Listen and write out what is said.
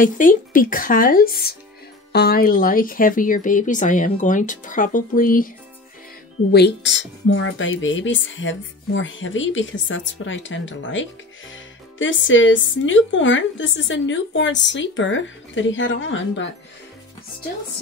I think because I like heavier babies, I am going to probably weight more of my babies more heavy because that's what I tend to like. This is newborn. This is a newborn sleeper that he had on, but still.